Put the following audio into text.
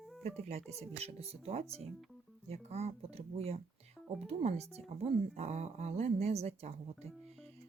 Придивляйтеся більше до ситуації, яка потребує обдуманості, але не затягувати.